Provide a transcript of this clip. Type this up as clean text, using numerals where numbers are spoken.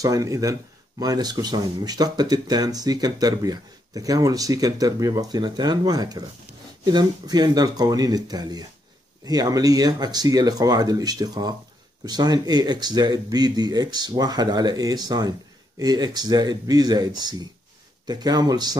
Sine إذا minus cosine، مشتقة ال tan secant تربيع، تكامل ال secant تربيع بعطينا tan، وهكذا. إذا في عندنا القوانين التالية، هي عملية عكسية لقواعد الاشتقاق. Cosine ax زائد b dx 1 على a sine ax زائد b زائد c، تكامل.